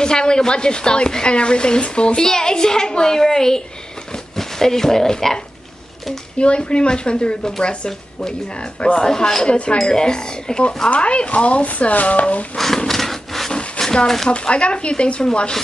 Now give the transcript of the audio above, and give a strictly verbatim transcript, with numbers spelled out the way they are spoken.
Just having like a bunch of stuff. Like, and everything's full size. Yeah, exactly, right. I just really like that. You like pretty much went through the rest of what you have. I still Well, I have an go through entire this. bag. Well, I also got a couple. I got a few things from Lush.